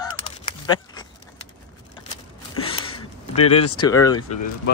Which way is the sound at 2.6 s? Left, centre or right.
Centre.